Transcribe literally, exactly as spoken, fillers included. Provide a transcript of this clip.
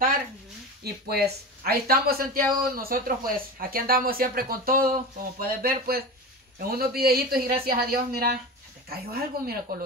Y pues ahí estamos, Santiago. Nosotros pues aquí andamos siempre con todo, como puedes ver pues en unos videitos, y gracias a Dios, mira, te cayó algo, mira, color.